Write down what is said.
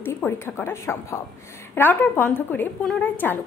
পরীক্ষা করা সম্ভব। রাউটার বন্ধ করে পুনরায় চালু।